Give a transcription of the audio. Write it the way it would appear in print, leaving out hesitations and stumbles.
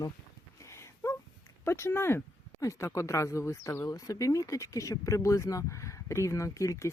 Ну, починаю. Ось так одразу виставила собі міточки, щоб приблизно рівну кількість.